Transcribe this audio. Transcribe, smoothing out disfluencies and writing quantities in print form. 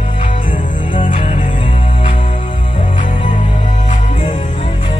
दिल ना जाने।